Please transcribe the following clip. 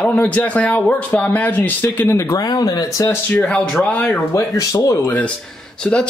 I don't know exactly how it works, but I imagine you stick it in the ground and it tests how dry or wet your soil is. So that's